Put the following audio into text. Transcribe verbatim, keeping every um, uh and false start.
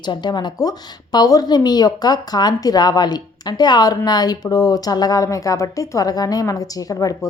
అంటే మనకు పౌర్ణమి యొక్క కాంతి రావాలి. అంటే ఆరున్న ఇప్పుడు చల్లగాలమే కాబట్టి త్వరగానే మనకు చీకటి పడిపోతుంది.